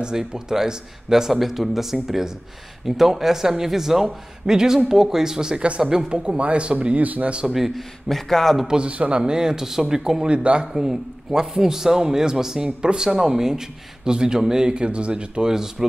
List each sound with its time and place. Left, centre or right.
0.0 s a man's voice: centre
7.0 s speech: right
7.4 s a man's voice: centre
8.1 s speech: centre
8.6 s speech: right
9.2 s a man's voice: centre
10.2 s speech: right
10.8 s a man's voice: centre